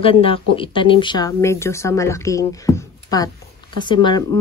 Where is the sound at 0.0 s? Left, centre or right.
Centre.